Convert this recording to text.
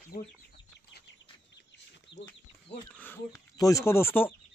तो इसको दोस्तों।